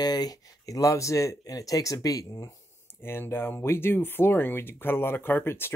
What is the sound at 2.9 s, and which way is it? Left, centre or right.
Speech, left.